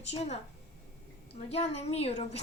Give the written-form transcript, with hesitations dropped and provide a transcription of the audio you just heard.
Причина, ну, я не вмію робити.